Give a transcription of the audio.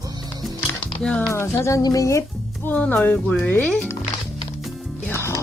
야, 사장님의 예쁜 얼굴. 야.